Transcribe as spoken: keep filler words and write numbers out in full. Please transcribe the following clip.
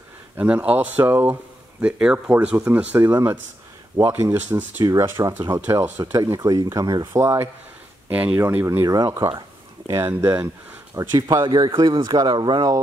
And then also the airport is within the city limits, walking distance to restaurants and hotels. So technically you can come here to fly and you don't even need a rental car. And then our chief pilot, Gary Cleveland's got a rental.